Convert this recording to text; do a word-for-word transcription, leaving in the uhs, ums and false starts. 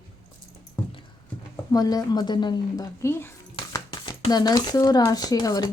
ಮೊಲ ಮೊದಲನೇದಾಗಿ ಧನಸ್ಸು ರಾಶಿ ಅವರಿಗೆ.